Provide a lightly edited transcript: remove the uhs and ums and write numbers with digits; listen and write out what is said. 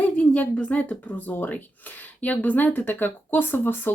Він, якби, знаєте, прозорий. Якби, знаєте, така кокосова.